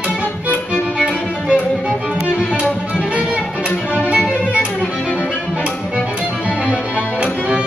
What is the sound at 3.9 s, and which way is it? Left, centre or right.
Music, right.